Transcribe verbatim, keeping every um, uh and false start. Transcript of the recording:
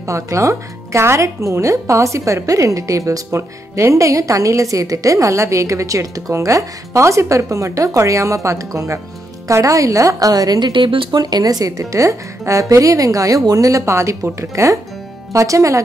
பார்க்கலாம். கேரட் மூணு, பாசிப்பருப்பு ரெண்டு டேபிள் ஸ்பூன். ரெண்டையும் தண்ணியில் சேர்த்துட்டு நல்லா வேக வச்சு எடுத்துக்கோங்க. பாசிப்பருப்பு மட்டும் குழையாமல் பார்த்துக்கோங்க. கடாயில் ரெண்டு டேபிள் ஸ்பூன் எண்ணெய் சேர்த்துட்டு பெரிய வெங்காயம் ஒன்றில் பாதி போட்டிருக்கேன். பச்சை மிளகாய்.